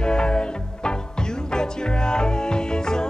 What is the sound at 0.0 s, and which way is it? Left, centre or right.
Music, left.